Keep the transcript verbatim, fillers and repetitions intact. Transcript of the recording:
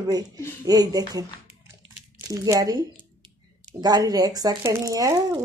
এই দেখেন কি গাড়ি, গাড়ির এক চাকা নিয়ে।